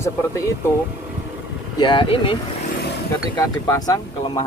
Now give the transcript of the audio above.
Seperti itu ya, ini ketika dipasang kelemahan.